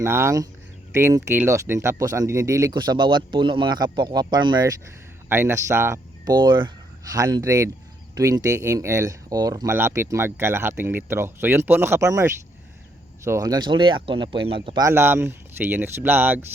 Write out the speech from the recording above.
Ng 10 kilos. Din tapos ang dinidilig ko sa bawat puno, mga kapwa ko farmers, ay nasa 420 ml or malapit magkalahating litro. So yun po, no, ka-farmers. So hanggang sa huli, ako na po ay magpapaalam. See you next vlogs.